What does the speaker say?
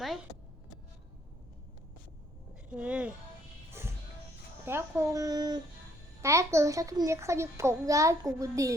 ไหม โอเค แล้วคง แต่เกิดถ้าคลิปนี้เขาจะกดไลค์กดกระดิ่ง.